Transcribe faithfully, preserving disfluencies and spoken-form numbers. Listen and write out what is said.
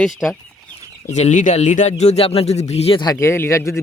Star এই যে leader leader যদি আপনার যদি ভিজে থাকে, লিডার যদি।